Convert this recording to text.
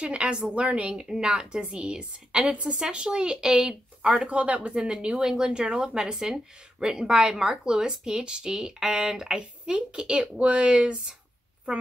As Learning, Not Disease. And it's essentially a article that was in the New England Journal of Medicine, written by Mark Lewis, PhD, and I think it was from